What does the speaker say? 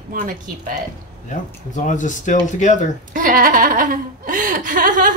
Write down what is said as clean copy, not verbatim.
Want to keep it. Yep, as long as it's still together.